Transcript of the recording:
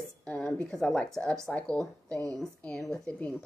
Because I like to upcycle things, and with it being